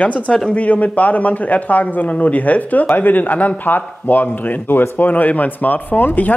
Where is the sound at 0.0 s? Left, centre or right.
Left.